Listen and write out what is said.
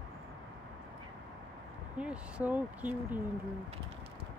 You're so cute, Andrew.